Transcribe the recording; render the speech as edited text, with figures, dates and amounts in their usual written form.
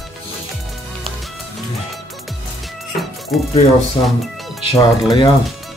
Kupio sam Charlija.